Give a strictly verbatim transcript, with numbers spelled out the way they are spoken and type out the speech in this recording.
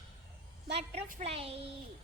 Butterfly.